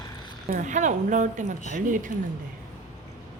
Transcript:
하나 올라올 때마다 난리를 폈는데.